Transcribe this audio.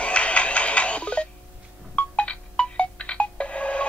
(no speech)